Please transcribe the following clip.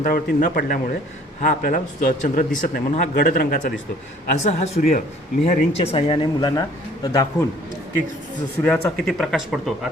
चंद्रावरती न पडल्यामुळे हा आपल्याला चंद्र दिसत नाही, म्हणून हा गडद रंगाचा दिसतो. असा हा सूर्य मी ह्या रिंगच्या साह्याने मुलांना दाखवून की सूर्याचा किती प्रकाश पडतो.